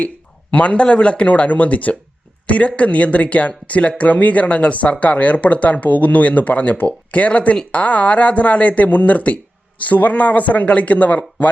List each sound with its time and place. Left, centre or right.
0.5 s speech: left